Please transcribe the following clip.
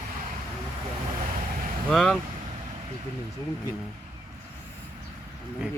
เบิ่ง กูกินหนึ่งสู้มึงกิน